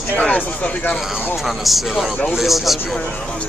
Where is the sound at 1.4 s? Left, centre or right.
Centre.